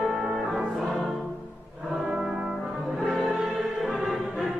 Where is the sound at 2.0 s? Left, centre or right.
Centre.